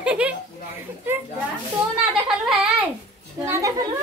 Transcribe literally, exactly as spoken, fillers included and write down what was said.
तू ना देखलू है, तू ना देखलू।